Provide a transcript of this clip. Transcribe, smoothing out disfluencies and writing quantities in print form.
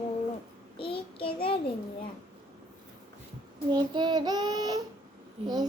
깨달으니라. 예수를.